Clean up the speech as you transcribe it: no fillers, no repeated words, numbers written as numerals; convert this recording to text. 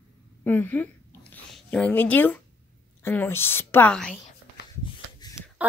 You know what I'm gonna do? I'm gonna spy.